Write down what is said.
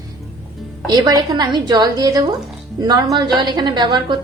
এবার এখানে আমি জল দিয়ে দেবো। নর্মাল জল এখানে ব্যবহার করতে।